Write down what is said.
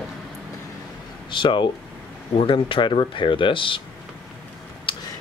So we're going to try to repair this.